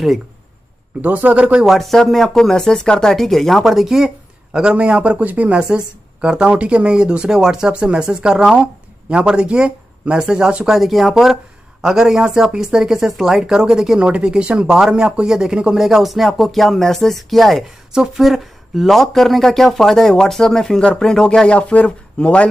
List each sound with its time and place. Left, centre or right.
1.0 s speech: centre
1.7 s speech: centre